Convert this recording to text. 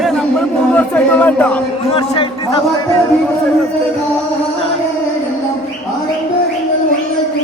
നമ്മൾ 3 വർഷമായിട്ടുള്ള കേട്ടോ. 3 വർഷമായിട്ട്. ആഡംബരങ്ങൾ.